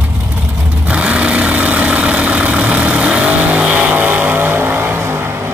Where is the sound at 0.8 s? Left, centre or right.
Right.